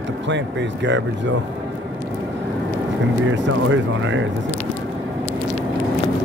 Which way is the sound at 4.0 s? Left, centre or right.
Right.